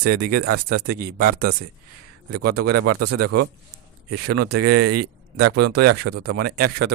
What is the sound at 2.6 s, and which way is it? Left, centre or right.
Speech, right.